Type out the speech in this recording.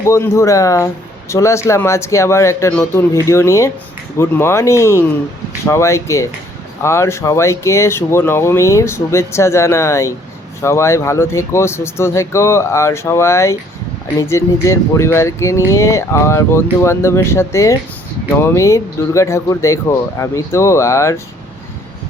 বন্ধুরা, চলে আসলাম আজকে আবার একটা নতুন ভিডিও নিয়ে। গুড মর্নিং সবাইকে, আর সবাইকে শুভ নবমীর শুভেচ্ছা জানাই। সবাই ভালো থেকো, সুস্থ থেকো, আর সবাই নিজের নিজের পরিবারকে নিয়ে আর বন্ধু বান্ধবের সাথে নবমীর দুর্গা ঠাকুর দেখো। আমি তো আর।